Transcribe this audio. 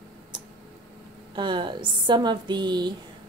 Some of the